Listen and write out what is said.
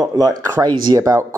Not like crazy about